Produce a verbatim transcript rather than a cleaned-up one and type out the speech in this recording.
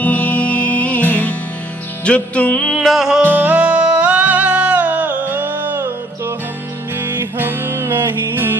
जो तुम न हो तो हम भी हम नहीं।